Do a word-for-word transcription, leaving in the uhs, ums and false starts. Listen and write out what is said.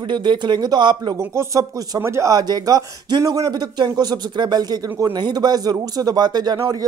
Video देख लेंगे तो आप लोगों को सब कुछ समझ आ जाएगा। जिन लोगों ने अभी तक चैनल को सब्सक्राइब, बेल के आइकन को नहीं दबाया, जरूर से दबाते जाना। और ये।